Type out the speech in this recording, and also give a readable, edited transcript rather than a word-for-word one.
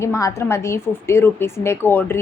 മാത്രം മതി ഈ 50 റുപ്പീസിന്റെയൊക്കെ ഓർഡർ.